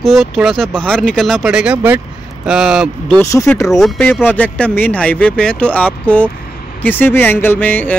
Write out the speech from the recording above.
को थोड़ा सा बाहर निकलना पड़ेगा, but 200 feet road पे ये प्रोजेक्ट है, मेन हाईवे पे है, तो आपको किसी भी एंगल में।